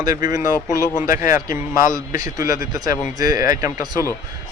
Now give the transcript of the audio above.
আমাদের বিভিন্ন প্রলোভন দেখায় আর কি মাল বেশি তুলে দিতে চায় এবং যে আইটেমটা স্লো।